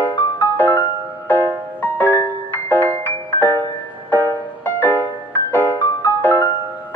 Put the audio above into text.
(no speech)